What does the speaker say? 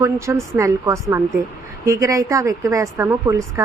కొంచెం స్మెల్ కోసం అంతే. ఇగురైతే అవి ఎక్కువ వేస్తాము, పులుసు.